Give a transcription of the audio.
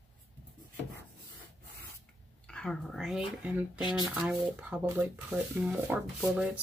All right, and then I will probably put more bullets.